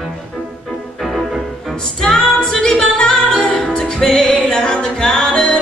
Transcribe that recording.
Staan ze die ballade te kwelen aan de kade.